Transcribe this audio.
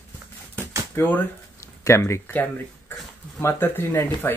Pure cambric, cambric मात्र 395।